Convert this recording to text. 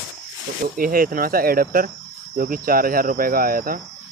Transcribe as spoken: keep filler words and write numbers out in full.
तो ये है इतना सा एडाप्टर जो कि चार हज़ार रुपये का आया था।